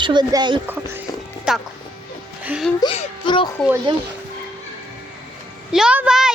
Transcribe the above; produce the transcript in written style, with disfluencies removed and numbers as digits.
Швиденько. Так. Проходимо. Льова,